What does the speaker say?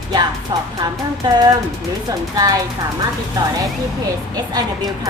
อยากสอบถามเพิ่มเติม หรือสนใจสามารถติดต่อได้ที่เพจ SIW.